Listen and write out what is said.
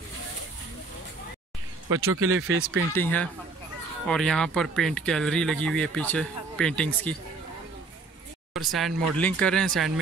बच्चों के लिए फेस पेंटिंग है और यहाँ पर पेंट गैलरी लगी हुई है पीछे पेंटिंग्स की। और सैंड मॉडलिंग कर रहे हैं, सैंड में।